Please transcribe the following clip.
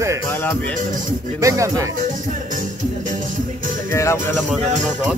Para el ambiente, pues. Vénganse. Es que era la emoción de nosotros.